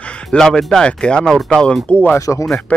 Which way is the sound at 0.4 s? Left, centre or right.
Centre.